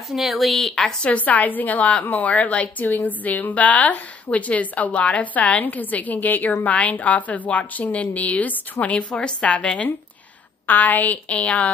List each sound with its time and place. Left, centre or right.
0.1 s a woman's voice: centre
1.0 s a woman's voice: left
8.9 s a woman's voice: left
10.7 s a woman's voice: left